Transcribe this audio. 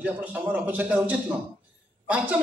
ଆପଣ ସମୟର ଅପଚୟ କରିବା ଉଚିତ ନୁହଁ। 5।